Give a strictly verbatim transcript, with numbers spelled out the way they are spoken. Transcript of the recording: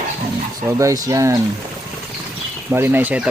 Yan. So guys, yan. Bali na i-set up.